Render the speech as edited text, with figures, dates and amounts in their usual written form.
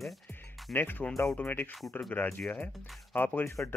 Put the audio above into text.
है। Next Honda automatic scooter Grazia है। आप अगर इसका